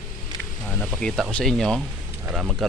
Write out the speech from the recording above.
Napakita ko sa inyo para magkaroon.